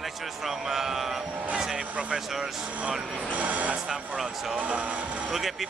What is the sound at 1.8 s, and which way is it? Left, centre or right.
Speech, right.